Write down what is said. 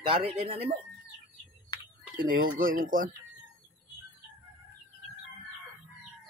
Dari din na nimo. Tinahugoy mo kuan.